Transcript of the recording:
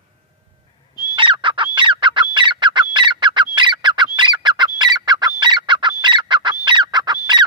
(no speech)